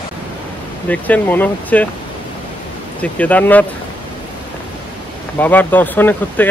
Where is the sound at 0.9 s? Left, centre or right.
Centre.